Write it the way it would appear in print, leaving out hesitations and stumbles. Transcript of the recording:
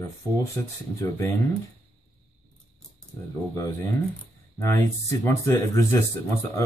Force it into a bend so that it all goes in. Now it wants to, it resists, it wants to